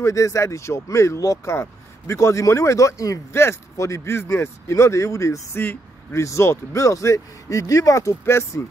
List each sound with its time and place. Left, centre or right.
0.0 s speech: left